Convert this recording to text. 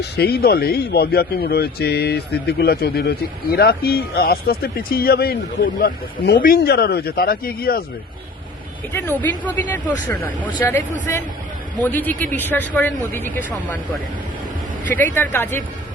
সেই দলেই ববি হাকিম রয়েছে, সিদ্দিকুল্লাহ চৌধুরী রয়েছে, এরা কি আস্তে আস্তে পিছিয়ে যাবে? নবীন যারা রয়েছে তারা কি এগিয়ে আসবে? এটা নবীন প্রবীণের প্রশ্ন নয়। মোশারেফ হোসেন মোদিজিকে বিশ্বাস করেন, মোদিজিকে সম্মান করেন, সেটাই তার কাজে।